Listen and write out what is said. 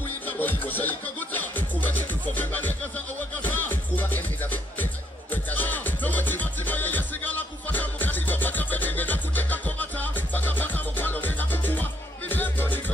Kuba emira.